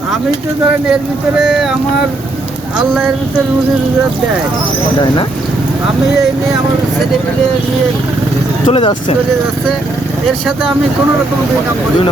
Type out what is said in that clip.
আমি তো ধরেন এর ভিতরে আমার আল্লাহ এর ভিতরে রুজি রোজগার দেয়। তাই না? আমি এই নিয়ে আমার ছেলে পেলে নিয়ে চলে যাচ্ছে। চলে যাচ্ছে। এর সাথে আমি কোনো রকম দুই নম্বর। দুই।